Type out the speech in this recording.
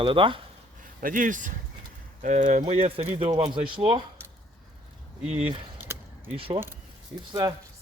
Да? Надіюсь, моє це відео вам зайшло. І що? І все.